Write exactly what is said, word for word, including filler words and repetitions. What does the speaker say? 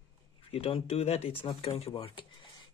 If you don't do that, it's not going to work.